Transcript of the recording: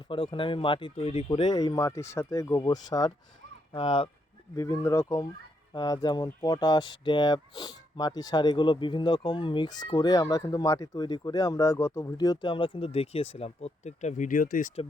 তারপরে ওখানে আমি মাটি তৈরি করে এই মাটির সাথে গোবর সার, বিভিন্ন রকম যেমন পটাশ, ড্যাপ, মাটি সার, এগুলো বিভিন্ন রকম মিক্স করে আমরা কিন্তু মাটি তৈরি করে আমরা গত ভিডিওতে আমরা কিন্তু দেখিয়েছিলাম। প্রত্যেকটা ভিডিওতে স্টেপ।